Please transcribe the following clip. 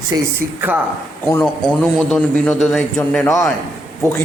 সেই শিক্ষা কোনো অনুমোদন বিনোদনের জন্যে নয়।